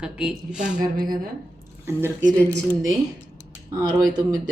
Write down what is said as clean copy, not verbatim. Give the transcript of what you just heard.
అక్కకి. బంగారమే కదా. అందరికీ తెచ్చింది. 69.